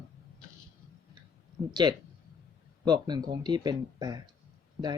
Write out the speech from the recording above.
7บวก1คงที่เป็น8ได้